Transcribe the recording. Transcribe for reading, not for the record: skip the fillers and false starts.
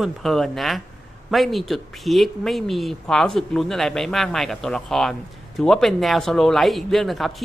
เพลินๆนะ ไม่มีจุด peak ไม่มีความรู้สึกลุ้นอะไรไปมากมายกับตัวละคร ถือว่าเป็นแนว slow life อีกเรื่องนะครับที่